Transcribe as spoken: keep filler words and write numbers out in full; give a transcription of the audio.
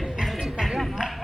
Zaciekawiona.